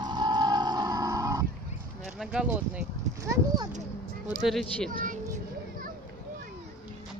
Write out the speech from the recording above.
Наверное, голодный. Голодный. Вот и рычит.